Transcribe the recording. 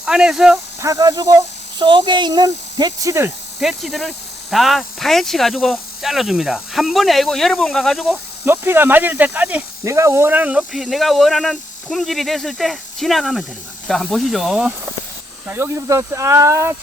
안에서 파가지고 속에 있는 대치들을 다 파헤치 가지고 잘라줍니다. 한 번에 아니고 여러 번 가가지고 높이가 맞을 때까지 내가 원하는 높이, 내가 원하는 품질이 됐을 때 지나가면 되는 겁니다. 자, 한번 보시죠. 자, 여기서부터 쫙.